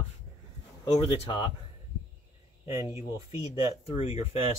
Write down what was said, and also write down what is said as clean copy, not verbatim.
Over the top, and you will feed that through your